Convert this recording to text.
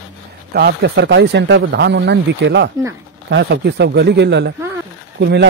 तो आपके सरकारी सेंटर पर धान उन बिकेला? ना। कहे सब चीज सब गली गई। हाँ। कुल मिला।